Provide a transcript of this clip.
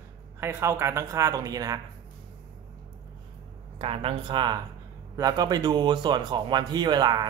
ให้เข้าการตั้งค่าตรงนี้นะฮะ การตั้งค่า แล้วก็ไปดูส่วนของวันที่เวลา